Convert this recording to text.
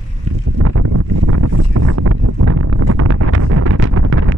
(no speech)